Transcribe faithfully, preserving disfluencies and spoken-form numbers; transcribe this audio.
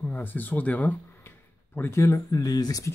à ces sources d'erreurs pour lesquelles les explications